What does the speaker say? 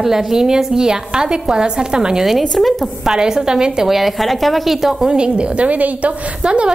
Las líneas guía adecuadas al tamaño del instrumento. Para eso también te voy a dejar aquí abajito un link de otro videito donde vas